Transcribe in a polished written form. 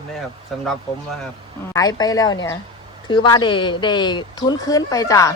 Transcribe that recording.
เลยครับสำหรับผมนะครับ ขายไปแล้วเนี่ย ถือว่าได้ทุนคืนไปจ้ะ